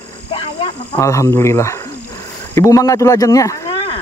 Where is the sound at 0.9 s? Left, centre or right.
Centre.